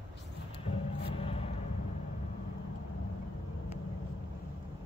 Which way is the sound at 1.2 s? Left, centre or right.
Left.